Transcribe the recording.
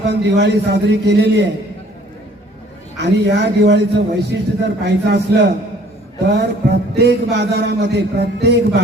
आपण दिवाळी साजरी केलेली आहे आणि या दिवाळीचं वैशिष्ट्य जर पाहायचं असलं तर प्रत्येक बाजारामध्ये प्रत्येक.